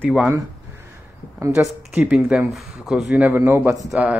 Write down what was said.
T1. I'm just keeping them because you never know, but